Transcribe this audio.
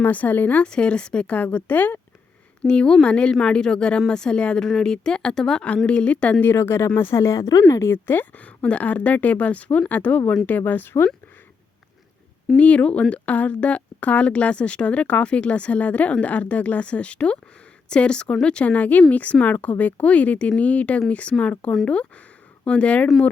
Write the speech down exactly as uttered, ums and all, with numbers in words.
ಮಸಾಲೆನ ಸೇರಿಸ್ಬೇಕಾಗುತ್ತೆ. ನೀವು ಮನೇಲಿ ಮಾಡಿರೋ ಗರಂ ಮಸಾಲೆ ಆದರೂ ನಡೆಯುತ್ತೆ ಅಥವಾ ಅಂಗಡಿಯಲ್ಲಿ ತಂದಿರೋ ಗರಂ ಮಸಾಲೆ ಆದರೂ ನಡೆಯುತ್ತೆ. ಒಂದು ಅರ್ಧ ಟೇಬಲ್ ಸ್ಪೂನ್ ಅಥವಾ ಒಂದು ಟೇಬಲ್ ಸ್ಪೂನ್ ನೀರು, ಒಂದು ಅರ್ಧ ಕಾಲು ಗ್ಲಾಸಷ್ಟು, ಅಂದರೆ ಕಾಫಿ ಗ್ಲಾಸಲ್ಲಾದರೆ ಒಂದು ಅರ್ಧ ಗ್ಲಾಸಷ್ಟು ಸೇರಿಸ್ಕೊಂಡು ಚೆನ್ನಾಗಿ ಮಿಕ್ಸ್ ಮಾಡ್ಕೋಬೇಕು. ಈ ರೀತಿ ನೀಟಾಗಿ ಮಿಕ್ಸ್ ಮಾಡಿಕೊಂಡು ಒಂದು ಎರಡು ಮೂರು.